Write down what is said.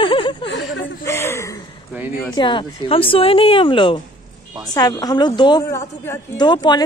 क्या हम सोए नहीं हैं हम लोग? हम लोग दो पौने।